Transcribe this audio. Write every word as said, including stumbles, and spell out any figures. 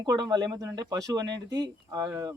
తోముకోవడం వల్ల ఏమవుతుందంటే పశువు అనేది ఆ,